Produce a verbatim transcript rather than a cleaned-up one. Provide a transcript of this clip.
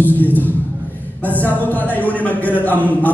ጌታ በዛ ቦታ ላይ የሆነ መገለጥ።